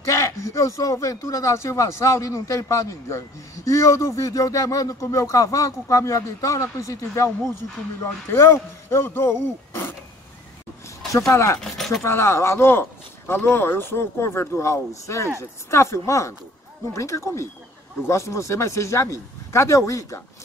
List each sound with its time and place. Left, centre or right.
0.0 s speech: left
11.1 s speech: left
11.6 s speech: centre
12.0 s speech: left